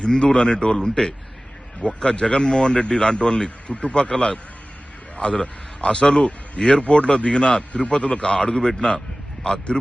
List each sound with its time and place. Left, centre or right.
0.0 s a man's voice: left
1.8 s a man's voice: left
3.7 s a man's voice: left
6.8 s a man's voice: left